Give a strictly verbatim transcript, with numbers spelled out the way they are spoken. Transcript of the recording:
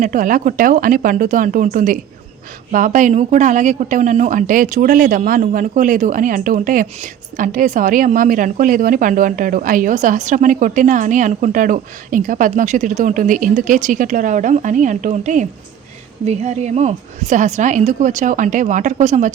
అన్నట్టు అలా కొట్టావు అని పండుతో అంటూ ఉంటుంది. బాబాయ్ నువ్వు కూడా అలాగే కొట్టావు నన్ను అంటే, చూడలేదమ్మా నువ్వు అనుకోలేదు అని అంటూ ఉంటే, అంటే సారీ అమ్మా మీరు అనుకోలేదు అని పండు అంటాడు. అయ్యో సహస్రమని కొట్టినా అని అనుకుంటాడు. ఇంకా పద్మాక్షి తిడుతూ ఉంటుంది, ఎందుకే చీకట్లో రావడం అని అంటూ ఉంటే, విహారీ ఏమో సహస్ర ఎందుకు వచ్చావు అంటే వాటర్ కోసం.